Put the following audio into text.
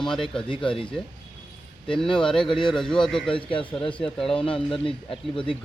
અમારે એક અધિકારી છે, તેમને વારે ઘડીએ રજૂઆતો કરી છે કે આ સરસિયા તળાવના અંદરની આટલી બધી.